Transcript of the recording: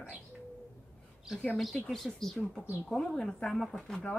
Lógicamente que él se sintió un poco incómodo porque no estábamos acostumbrados.